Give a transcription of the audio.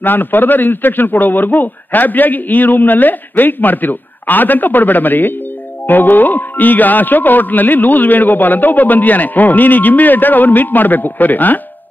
ನಾನು further instruction ಕೊಡೋವರೆಗೂ ಹ್ಯಾಪಿಯಾಗಿ ಈ room ನಲ್ಲೇ ವೆಯ್ಟ್ ಮಾಡ್ತಿರು. ಆತಂಕ ಪಡಬೇಡ ಮರಿ. ಮಗು, ಈಗ ಅಶೋಕ ಹೋಟೆಲ್ ನಲ್ಲಿ ಲೂಸ್ ವೇಣುಗೋಪಾಲ್ ಅಂತ ಒಬ್ಬ ಬಂದಿದ್ದಾನೆ. ನೀನೀಗ ಇಮಿಡಿಯೇಟ್ ಆಗಿ ಅವನ್ ಮೀಟ್ ಮಾಡ್ಬೇಕು. ಸರಿ.